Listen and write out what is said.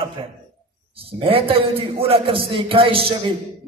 Smetaju ti unakrsni kaiševi.